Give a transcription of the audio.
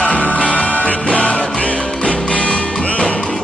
If not,